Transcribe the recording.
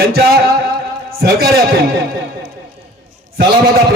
यांच्या सहकार्यातून सालाबादा.